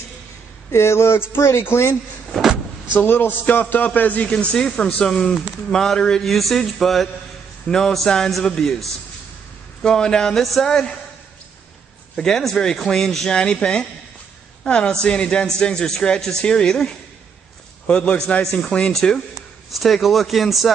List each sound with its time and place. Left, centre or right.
0.7 s speech: left
3.0 s a man's voice: left
4.2 s speech: left
5.7 s speech: centre
6.2 s speech: centre
9.8 s speech: centre
12.2 s speech: centre
14.9 s speech: centre
19.3 s a man's voice: centre